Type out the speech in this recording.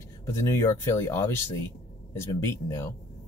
But the New York Philly obviously has been beaten now.